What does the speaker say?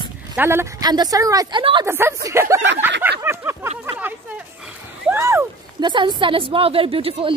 La la la, and the sunrise, and oh, the sunset. Wow, the sunset is wow, very beautiful.